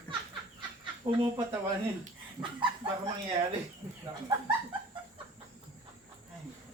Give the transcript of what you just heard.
Huwag mo patawanin. Baka mangyari. Ay.